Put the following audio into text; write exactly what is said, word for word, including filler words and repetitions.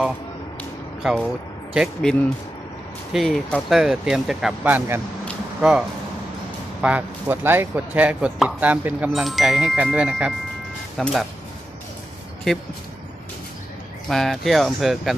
เขาเช็คบิล ที่เคาน์เตอร์เตรียมจะกลับบ้านกัน ก็ ฝากกดไลค์กดแชร์กดติดตามเป็นกำลังใจให้กันด้วยนะครับ สำหรับ คลิป มาเที่ยวอำเภอกัน